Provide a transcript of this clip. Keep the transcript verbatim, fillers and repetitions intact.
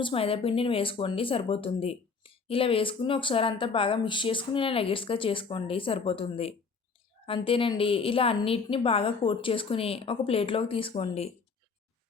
మైదాపిండిని వేసుకోండి, సరిపోతుంది. ఇలా వేసుకుని ఒకసారి అంతా బాగా మిక్స్ చేసుకుని ఇలా నగెట్స్గా చేసుకోండి, సరిపోతుంది. అంతేనండి. ఇలా అన్నిటిని బాగా కోట్ చేసుకుని ఒక ప్లేట్లోకి తీసుకోండి.